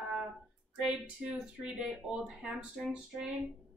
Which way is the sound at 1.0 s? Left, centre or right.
Right.